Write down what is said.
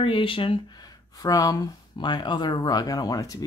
Variation from my other rug. I don't want it to be